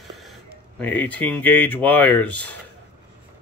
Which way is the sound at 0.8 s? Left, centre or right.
Centre.